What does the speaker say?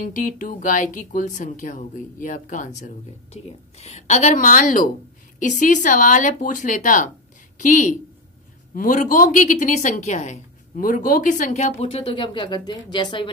22 गाय की कुल संख्या हो गई, ये आपका आंसर हो गया, ठीक है। अगर मान लो इसी सवाल में पूछ लेता कि मुर्गों की कितनी संख्या है, मुर्गों की संख्या पूछ ले तो क्या हम क्या करते हैं, जैसा ही।